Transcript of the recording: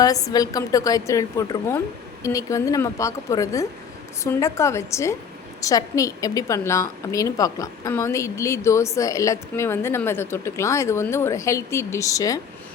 Welcome to கைத்தொழில் போட்டுருவோம். இன்றைக்கி வந்து நம்ம பார்க்க போகிறது சுண்டக்காய் வச்சு சட்னி எப்படி பண்ணலாம் அப்படின்னு பார்க்கலாம். நம்ம வந்து இட்லி, தோசை எல்லாத்துக்குமே வந்து நம்ம இதை தொட்டுக்கலாம். இது வந்து ஒரு ஹெல்த்தி டிஷ்ஷு.